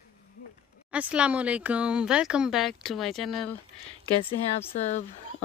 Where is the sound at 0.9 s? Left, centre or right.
Centre.